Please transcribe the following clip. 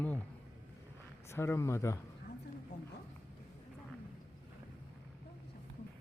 뭐 사람마다. 한 사람 건가?